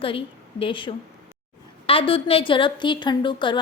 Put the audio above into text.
કરી દેશું. આ દૂધને ઝડપથી ઠંડુ કરવા.